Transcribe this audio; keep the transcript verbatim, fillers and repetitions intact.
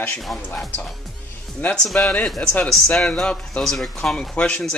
Flashing on the laptop. And that's about it. That's how to set it up. Those are the common questions.